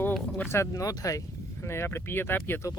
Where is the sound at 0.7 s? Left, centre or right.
Left.